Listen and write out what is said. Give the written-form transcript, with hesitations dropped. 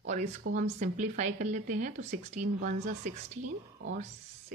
और इसको हम सिंप्लीफाई कर लेते हैं तो 16 1 ज़ा 16 और।